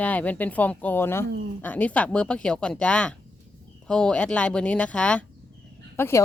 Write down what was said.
ช่เป็นฟอร์มกอเนาะ อืม อ่ะนี่ฝากเบอร์ป้าเขียวก่อนจ้า โทร add ไลน์เบอร์นี้นะคะ ป้าเขียว